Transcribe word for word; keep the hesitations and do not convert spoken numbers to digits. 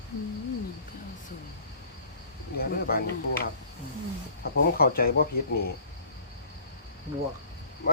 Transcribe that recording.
อืมหนึ่งเก้าศูนย์ เดี๋ยวเด้อบานนี้ปูครับ ถ้าผมเข้าใจบ่ผิดนี่ บวก